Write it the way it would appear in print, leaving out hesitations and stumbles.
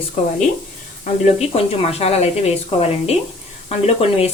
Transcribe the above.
వేసుకోవాలి. అందులోకి కొంచెం మసాలాలు అయితే వేసుకోవాలండి. అందులో కొన్ని.